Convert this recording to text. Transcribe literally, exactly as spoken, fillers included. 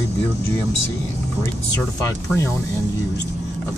Buick G M C, and great certified pre-owned and used.